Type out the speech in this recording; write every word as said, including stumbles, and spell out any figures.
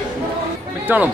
McDonald's.